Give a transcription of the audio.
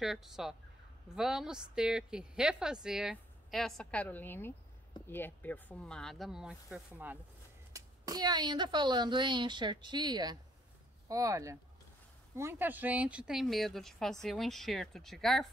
Enxerto só. Vamos ter que refazer essa Caroline. E é perfumada, muito perfumada. E ainda falando em enxertia, olha, muita gente tem medo de fazer o enxerto de garfo.